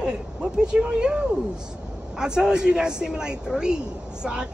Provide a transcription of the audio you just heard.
What picture you gonna use? I told you you guys send me like 3, so I